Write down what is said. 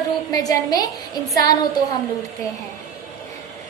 रूप में जन्मे इंसानों तो हम लूटते हैं।